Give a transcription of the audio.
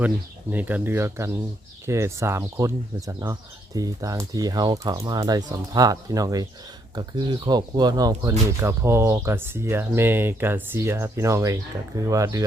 พิ่นนี่ก็เหลือกันแค่สามคนว่าซั่นเนาะ ที่ต่างที่เฮาเข้ามาได้สัมภาษณ์พี่น้องเอ้ย ก็คือครอบครัวน้องเพิ่นนี่ก็พ่อก็เสีย แม่ก็เสียพี่น้องเอ้ย ก็คือว่าเหลื